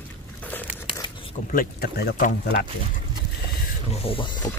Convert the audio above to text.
កុំភ្លេចទឹកត្រីកកុងសាឡាត់ទៀតហូបហូប។